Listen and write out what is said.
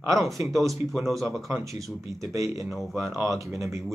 I don't think those people in those other countries would be debating over and arguing and be